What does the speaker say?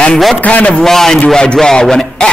And what kind of line do I draw when